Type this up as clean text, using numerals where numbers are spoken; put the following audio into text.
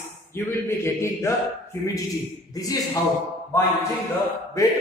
You will be getting the humidity. This is how by using the wet.